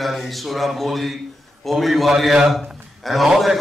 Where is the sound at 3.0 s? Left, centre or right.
Centre.